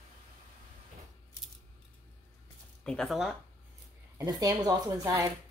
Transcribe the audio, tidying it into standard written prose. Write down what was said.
I think that's a lot. And the stand was also inside.